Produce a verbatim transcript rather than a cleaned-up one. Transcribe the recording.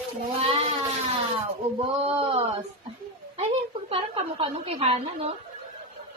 Wow! Ubos! Ay, parang kamukha nung kay Hana, no?